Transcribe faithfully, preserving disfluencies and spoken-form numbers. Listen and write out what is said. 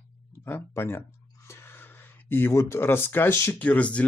Да? Понятно. И вот рассказчики разделяют.